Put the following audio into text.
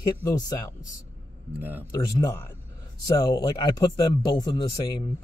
Hit those sounds. No. There's not. So, like, I put them both in the same